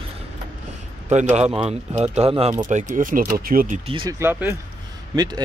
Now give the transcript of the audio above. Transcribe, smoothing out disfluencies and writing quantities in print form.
Dann da haben wir bei geöffneter Tür die Dieselklappe mit.